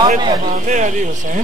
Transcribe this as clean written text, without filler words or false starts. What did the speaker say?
तमाम अली हुसैन।